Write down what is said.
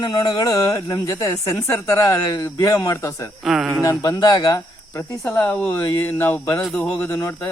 ನೊಣಗಳು ನಮ್ ಜೊತೆ ಸೆನ್ಸರ್ ತರ ಬಿಹೇವ್ ಮಾಡ್ತಾವ್ ಸರ್. ಈಗ ನಾನು ಬಂದಾಗ ಪ್ರತಿ ಸಲ ಅವು ನಾವು ಬರೋದು ಹೋಗೋದು ನೋಡ್ತಾ.